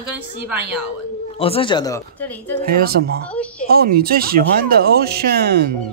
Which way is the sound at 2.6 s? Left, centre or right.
Right.